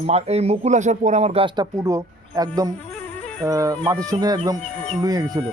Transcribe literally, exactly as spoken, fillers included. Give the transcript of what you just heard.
এই মুকুল আসার পর আমার গাছটা পুরো একদম মাটির সঙ্গে একদম লুইয়ে গেছিলো।